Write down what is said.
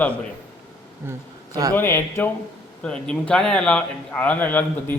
താല്പര്യം. ശരിക്കും പറഞ്ഞാൽ ഏറ്റവും ജിംഖാന അതാണ് എല്ലാവർക്കും പ്രതീക്ഷ.